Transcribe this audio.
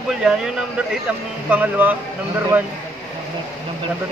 Yan, yung number 8 ang pangalawa, number 1. Number.